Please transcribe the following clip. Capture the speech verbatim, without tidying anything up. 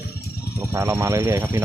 ลูกค้าเรามาเรื่อยๆครับพี่น้อง